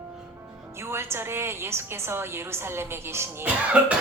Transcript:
유월절에 예수께서 예루살렘에 계시니.